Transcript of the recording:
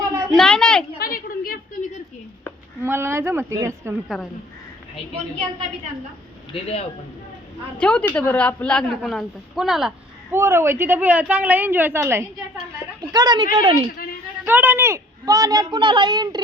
नाही नाही. पलीकडून गॅस कमी कर की. मला नाही जमत ते गॅस कमी करायला. ठेव तिथं बरं, आपण लागली कोणाला तर. कोणाला पोरं वय तिथं चांगला एन्जॉय चाललाय. कडनी कडनी कडनी पाण्यात कुणाला एंट्री.